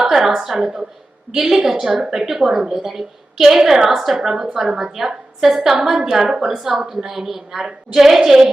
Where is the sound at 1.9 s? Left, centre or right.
Right.